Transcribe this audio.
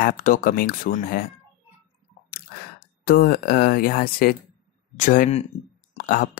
App तो coming soon है। तो यहाँ से ज्वाइन आप।